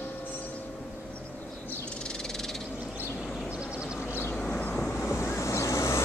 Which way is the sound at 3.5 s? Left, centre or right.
Centre.